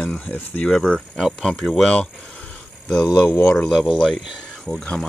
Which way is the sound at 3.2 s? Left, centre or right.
Left.